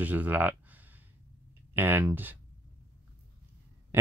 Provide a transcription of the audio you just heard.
Of that. And